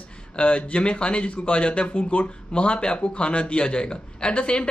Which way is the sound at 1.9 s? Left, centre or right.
Left.